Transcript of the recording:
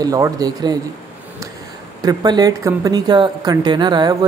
Lot देख रहे हैं जी, 888 कंपनी का कंटेनर आया हुआ।